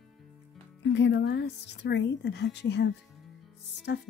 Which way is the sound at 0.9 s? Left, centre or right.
Left.